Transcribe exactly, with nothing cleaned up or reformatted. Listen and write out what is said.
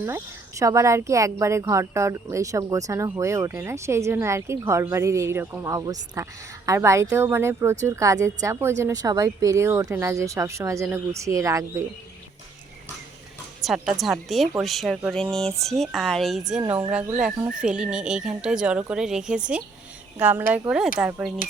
নয়, সবার আর কি একবারে ঘর টর এইসব গোছানো হয়ে ওঠে না, সেই জন্য আর কি ঘর বাড়ির এইরকম অবস্থা। আর বাড়িতেও মানে প্রচুর কাজের চাপ, ওই জন্য সবাই পেরেও ওঠে না যে সবসময় যেন গুছিয়ে রাখবে। ছাদটা ঝাড় দিয়ে পরিষ্কার করে নিয়েছি। আর এই যে নোংরাগুলো এখনও ফেলিনি, এইখানটায় জড়ো করে রেখেছি গামলায় করে, তারপরে।